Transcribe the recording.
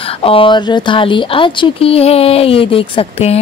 और थाली आ चुकी है, ये देख सकते हैं।